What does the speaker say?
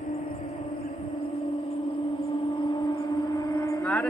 না রে।